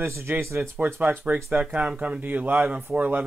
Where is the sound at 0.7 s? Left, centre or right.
Right.